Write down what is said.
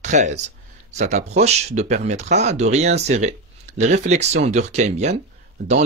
13. Cette approche nous permettra de réinsérer les réflexions durkheimiennes dans